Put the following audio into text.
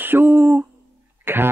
Su.